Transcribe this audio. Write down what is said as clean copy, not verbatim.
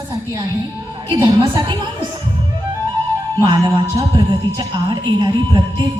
साठी आहे की धर्मासाठी माणूस? मानवाच्या प्रगतीच्या आड येणारी प्रत्येक.